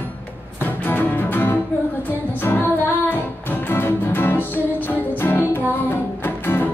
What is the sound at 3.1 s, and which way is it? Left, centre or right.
Music, left.